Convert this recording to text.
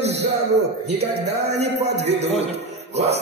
Жабу никогда не подведут.